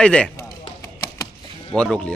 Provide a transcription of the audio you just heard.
Size है, बहुत रोक लिया।